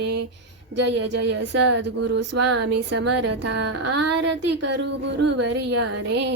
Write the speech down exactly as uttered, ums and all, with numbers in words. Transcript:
जय जय सद्गुरु स्वामी समर्था, आरती करू गुरुवर्या रे.